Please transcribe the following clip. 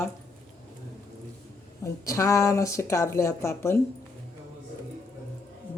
आणि छान असे कारले आता आपण.